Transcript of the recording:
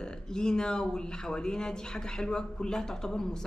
لينا واللي حوالينا، دي حاجة حلوة كلها تعتبر مساعدة.